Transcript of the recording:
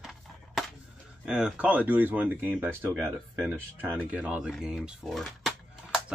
Yeah, Call of Duty is one of the games I still got to finish trying to get all the games for.